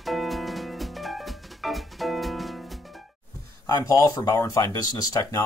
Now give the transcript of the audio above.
I'm Paul from Bauernfeind Business Technology.